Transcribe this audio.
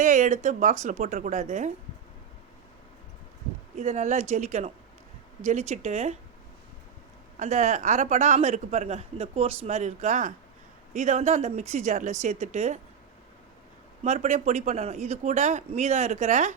எடுத்து பாக்ஸில் போட்டுறக்கூடாது. இதை நல்லா ஜெலிக்கணும். ஜெலிச்சுட்டு அந்த அரைப்படாமல் இருக்குது பாருங்கள், இந்த கோர்ஸ் மாதிரி இருக்கா, இதை வந்து அந்த மிக்சி ஜாரில் சேர்த்துட்டு மறுபடியும் பொடி பண்ணணும். இது கூட மீதம் இருக்கிற